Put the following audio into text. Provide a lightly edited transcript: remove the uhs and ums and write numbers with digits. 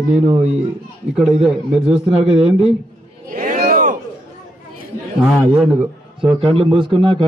నేను ఇక్కడ ఇదే మీరు చూస్తున్నారు కదా, ఏంది? ఏనుగు. సో కళ్ళు మూసుకున్నా.